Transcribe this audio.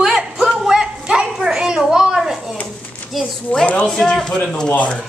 Put wet paper in the water and just wet it up. What else did you put in the water?